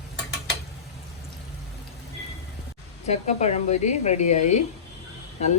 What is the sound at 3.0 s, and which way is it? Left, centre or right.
Speech, left.